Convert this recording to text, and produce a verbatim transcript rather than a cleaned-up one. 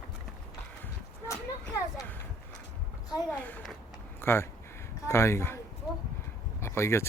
그럼 이렇게 하자. 가위바위보. 가위. 가위바위보. 아빠 이겼지.